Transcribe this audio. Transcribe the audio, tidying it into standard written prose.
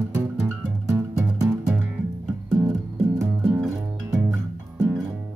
(no speech)